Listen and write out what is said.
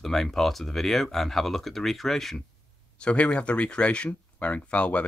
The main part of the video and have a look at the recreation. So here we have the recreation wearing Foulweather